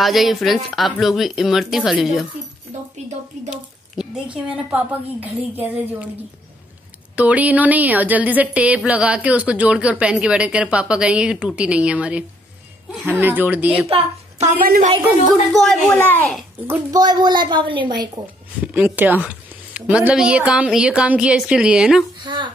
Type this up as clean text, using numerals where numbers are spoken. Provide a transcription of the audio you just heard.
आ जाइए फ्रेंड्स, आप लोग भी इमरती खा लीजिए। देखिए मैंने पापा की घड़ी कैसे जोड़ दी। तोड़ी इन्होंने ही है और जल्दी से टेप लगा के उसको जोड़ के और पहन के बैठे, कह रहे पापा कहेंगे कि टूटी नहीं है हमारी, हमने जोड़ दिए। पापा ने भाई को गुड बॉय बोला है, गुड बॉय बोला है पापा ने भाई को। अच्छा, मतलब ये काम किया इसके लिए है ना? हाँ।